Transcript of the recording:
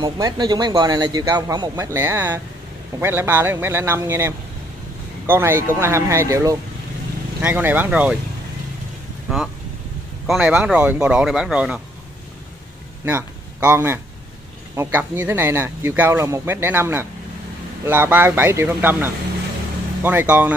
1 mét, nói chung mấy con bò này là chiều cao khoảng 1 mét lẻ, 1,03 m đến 1,05 m nghe anh em. Con này cũng là 22 triệu luôn. Hai con này bán rồi. Đó. Con này bán rồi, bò độ này bán rồi nè. Nè, con nè. Một cặp như thế này nè, chiều cao là 1,05 m nè. Là 37 triệu 500 nè. Con này còn nè.